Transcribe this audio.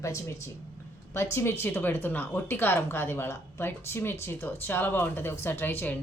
పచ్చిమిర్చితో పెడుతున్నా, ఒట్టి కారం కాదు ఇవాళ, పచ్చిమిర్చితో చాలా బాగుంటుంది. ఒకసారి ట్రై చేయండి.